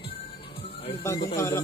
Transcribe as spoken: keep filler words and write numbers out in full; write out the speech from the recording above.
May bagong character.